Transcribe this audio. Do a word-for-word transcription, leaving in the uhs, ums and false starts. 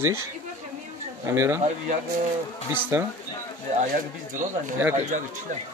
Зиш? Амира? Биста?